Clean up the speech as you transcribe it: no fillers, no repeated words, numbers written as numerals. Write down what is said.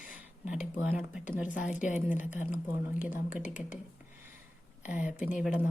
നാട്ടിൽ പോകാനോട് പറ്റുന്നൊരു സാഹചര്യമായിരുന്നില്ല. കാരണം പോകണമെങ്കിൽ നമുക്ക് ടിക്കറ്റ്, പിന്നെ ഇവിടെ.